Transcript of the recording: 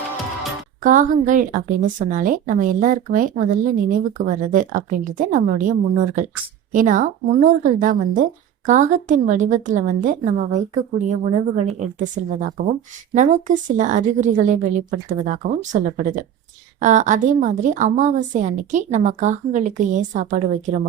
காகங்கள் அப்படின்னு சொன்னாலே நம்ம எல்லாருக்குமே முதல்ல நினைவுக்கு வர்றது அப்படின்றது நம்மளுடைய முன்னோர்கள். ஏன்னா முன்னோர்கள் தான் வந்து காகத்தின் வடிவத்தில் வந்து நம்ம வைக்கக்கூடிய உணவுகளை எடுத்து செல்வதாகவும் நமக்கு சில அறிகுறிகளை வெளிப்படுத்துவதாகவும் சொல்லப்படுது. அதே மாதிரி அமாவாசை அன்னைக்கு நம்ம காகங்களுக்கு ஏன் சாப்பாடு வைக்கிறோம்?